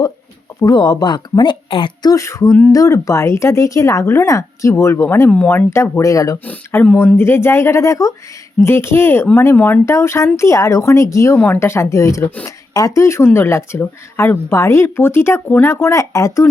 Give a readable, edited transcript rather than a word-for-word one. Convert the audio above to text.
পুরো অবাক, মানে এত সুন্দর বাড়িটা দেখে লাগলো না কি বলবো, মানে মনটা ভরে গেল। আর মন্দিরের জায়গাটা দেখো, দেখে মানে মনটাও শান্তি, আর ওখানে গিয়েও মনটা শান্তি হয়েছিল, এতই সুন্দর লাগছিলো। আর বাড়ির প্রতিটা কোনা কোনা এত।